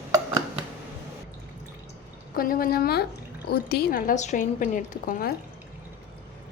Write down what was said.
கொஞ்சம் கொஞ்சமாக ஊற்றி நல்லா ஸ்ட்ரெயின் பண்ணி எடுத்துக்கோங்க.